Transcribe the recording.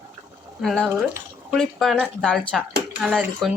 நல்லா ஒரு புளிப்பான தால்ச்சா. நல்லா இது கொஞ்சம்.